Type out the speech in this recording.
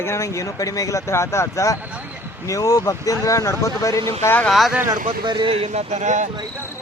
ನಂಗೆ ಏನೂ ಕಡಿಮೆ ಆಗಿಲ್ಲ ಅಂತ ಹೇಳ್ತಾ ಅಜ್ಜ. ನೀವು ಭಕ್ತಿಯಿಂದ ನಡ್ಕೋತ ಬರ್ರಿ, ನಿಮ್ಮ ಕೈಯಾಗ ಆದ್ರೆ ನಡ್ಕೋತ ಬರ್ರಿ, ಇಲ್ಲ ತರ.